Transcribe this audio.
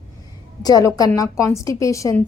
ज्या लोकांना कॉन्स्टिपेशन.